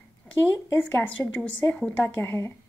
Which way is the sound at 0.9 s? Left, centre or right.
Left.